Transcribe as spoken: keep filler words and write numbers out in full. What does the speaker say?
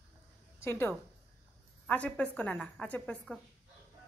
చింటూ ఆ చెప్పేసుకో నాన్న, ఆ చెప్పేసుకో.